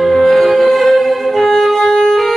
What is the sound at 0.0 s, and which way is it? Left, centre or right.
Music, centre.